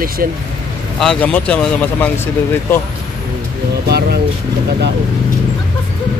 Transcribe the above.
Yan. Ah, gamot sa masamang espiritu. Mga barang nakadaot.